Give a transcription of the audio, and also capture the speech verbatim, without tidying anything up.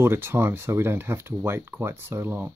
Time so we don't have to wait quite so long.